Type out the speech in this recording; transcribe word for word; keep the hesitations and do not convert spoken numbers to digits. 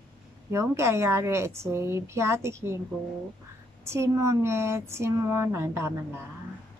ရုန်းကန်ရတဲ့အချိန်ဘုရားသခင်ကိုချီးမွမ်းမြဲချီးမွမ်းနိုင်ပါမလား။